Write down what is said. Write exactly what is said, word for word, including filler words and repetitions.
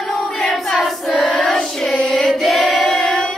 Nu vrem ca să ședem.